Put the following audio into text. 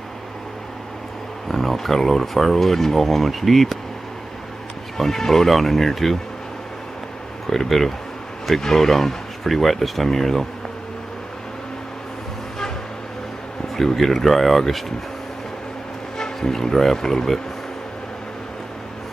And I'll cut a load of firewood and go home and sleep. There's a bunch of blowdown in here too. Quite a bit of big blowdown. It's pretty wet this time of year though. Hopefully we'll get a dry August and things will dry up a little bit.